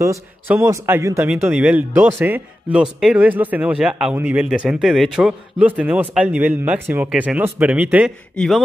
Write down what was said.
Somos ayuntamiento nivel 12, los héroes los tenemos ya a un nivel decente, de hecho los tenemos al nivel máximo que se nos permite y vamos.